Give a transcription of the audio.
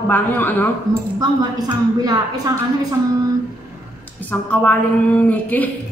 Mukbang yung ano? Mukbang, isang bila, isang ano, isang Isang kawaling Mickey.